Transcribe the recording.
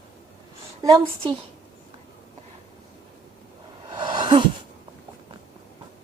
เริ่มสิ